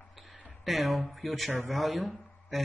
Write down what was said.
Now, future value.